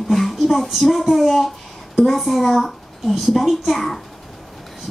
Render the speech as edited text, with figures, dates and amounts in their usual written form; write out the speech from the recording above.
今巷で噂のひばりちゃん。